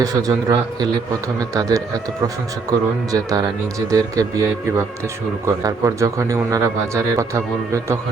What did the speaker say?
স্বজনরা এলে প্রথমে তাদের এত প্রশংসা করুন যে তারা নিজেদেরকে ভিআইপি ভাবতে শুরু করে। তারপর যখনই ওনারা বাজারের কথা বলবে তখন।